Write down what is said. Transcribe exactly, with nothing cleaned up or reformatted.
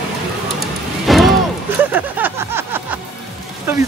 Kita bisa.